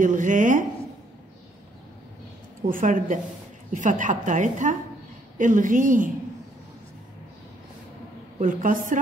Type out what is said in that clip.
إلغاء وفرد الفتحة بتاعتها، الغي والكسرة.